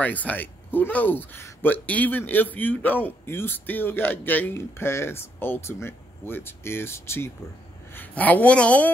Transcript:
Price hike. Who knows? But even if you don't, you still got Game Pass Ultimate, which is cheaper. I want to own.